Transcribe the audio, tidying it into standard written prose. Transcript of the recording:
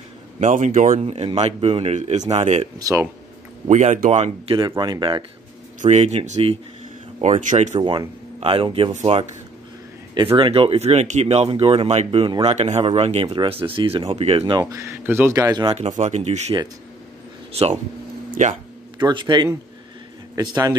Melvin Gordon and Mike Boone is not it. So we got to go out and get a running back. Free agency or trade for one. I don't give a fuck. If you're gonna keep Melvin Gordon and Mike Boone, we're not gonna have a run game for the rest of the season. Hope you guys know, because those guys are not gonna fucking do shit. So, yeah, George Paton, it's time to